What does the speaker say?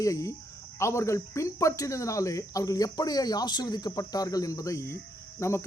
அவர்கள் பின்பற்றினதினாலே அவர்கள் எப்படி ஆசீர்வதிக்கப்பட்டார்கள் என்பதை நமக்கு.